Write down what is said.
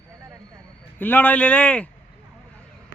ಇಲ್ಲಿ ನೋಡ ಇಲ್ಲಿ.